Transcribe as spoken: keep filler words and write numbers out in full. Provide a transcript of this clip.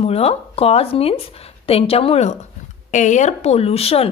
Cause means त्यांच्यामुळं. Air pollution.